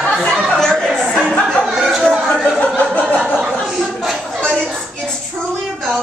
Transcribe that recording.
They're in sync. But it's truly about.